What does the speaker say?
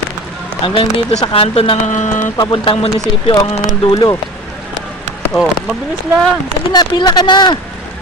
Hanggang dito sa kanto ng papuntang munisipyo ang dulo. Oh, mabilis lang. Sige na, pila ka na.